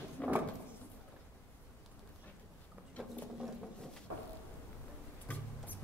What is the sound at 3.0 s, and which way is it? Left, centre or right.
Patter, centre.